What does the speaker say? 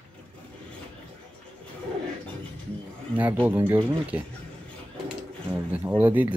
Nerede olduğunu gördün mü ki? Öldün. Orada değildi.